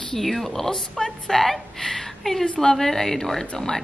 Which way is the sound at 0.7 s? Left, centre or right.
Centre.